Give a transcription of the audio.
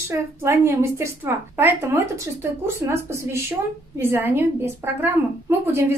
В плане мастерства. Поэтому этот шестой курс у нас посвящен вязанию без программы. Мы будем вязать.